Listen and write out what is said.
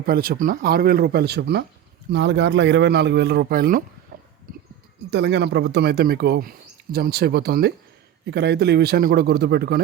రూపాయల చొప్పున, 6,000 రూపాయల చొప్పున 4 ఆర్ల 24,000 రూపాయలను తెలంగాణ ప్రభుత్వం అయితే మీకు జమ చేయబోతోంది. ఇక రైతులు ఈ విషయాన్ని కూడా గుర్తుపెట్టుకొని.